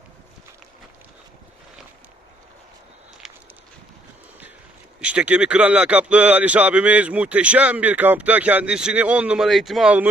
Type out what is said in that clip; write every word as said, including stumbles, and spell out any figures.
İşte kemik kıran lakaplı Halis abimiz muhteşem bir kampta kendisini on numara eğitimi almış.